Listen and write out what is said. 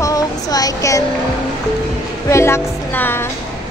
Home so I can relax na.